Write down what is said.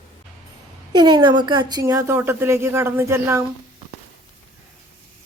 ഇനി നമുക്ക് അച്ചിങ്ങ തോട്ടത്തിലേക്ക് കടന്നു ചെല്ലാം.